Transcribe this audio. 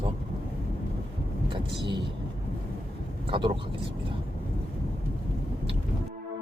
같이 가도록 하겠습니다.